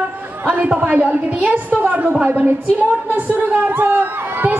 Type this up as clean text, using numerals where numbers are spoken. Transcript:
अनि तपाईँले अलिकति यस्तो गर्नुभयो भने चिमोट्न सुरु गर्छ।